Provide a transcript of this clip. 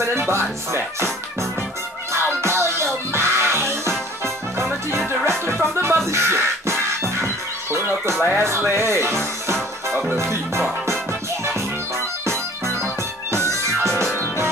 And body snatching. I'll blow your mind. Coming to you directly from the mothership. Pulling up the last leg of the P-Funk. Yeah.